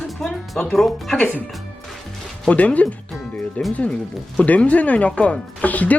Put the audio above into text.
스푼 넣도록 하겠습니다. 냄새는 좋다. 근데 냄새는 이거 뭐, 냄새는 약간 기대.